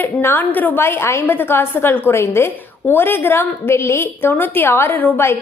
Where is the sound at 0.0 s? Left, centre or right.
Left.